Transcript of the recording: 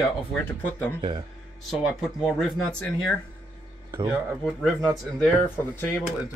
Of where to put them. Yeah. So I put more rivnuts in here. Cool. Yeah, I put rivnuts in there for the table and